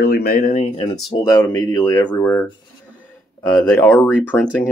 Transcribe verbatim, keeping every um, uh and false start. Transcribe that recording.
Made any, and it sold out immediately everywhere. Uh, they are reprinting